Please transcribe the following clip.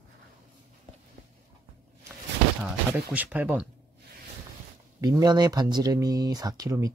자, 498번. 밑면의 반지름이 4km.